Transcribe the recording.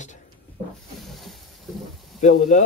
Fill it up.